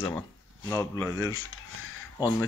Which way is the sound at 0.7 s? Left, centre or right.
Centre.